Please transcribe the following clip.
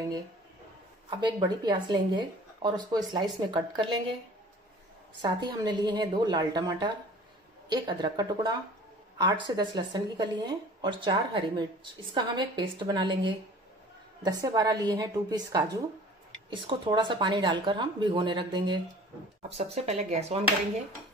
अब एक बड़ी प्याज लेंगे और उसको स्लाइस में कट कर लेंगे। साथ ही हमने लिए हैं 2 लाल टमाटर, 1 अदरक का टुकड़ा, 8 से 10 लहसुन की कली हैं और 4 हरी मिर्च। इसका हम एक पेस्ट बना लेंगे। 10 से 12 लिए हैं 2 पीस काजू। इसको थोड़ा सा पानी डालकर हम भिगोने रख देंगे। अब सबसे पहले गैस ऑन करेंगे।